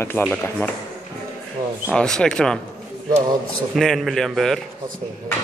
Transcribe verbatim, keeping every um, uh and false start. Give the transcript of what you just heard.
يطلع لك أحمر. آه هيك تمام. لا، هذا صفر. اثنين ملي امبير. هذا صفر.